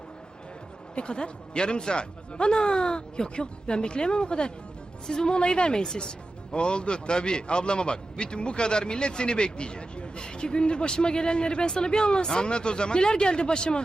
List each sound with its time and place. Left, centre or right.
0.9 s speech: left